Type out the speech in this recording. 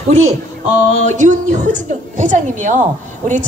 우리 윤효진 회장님이요. 우리.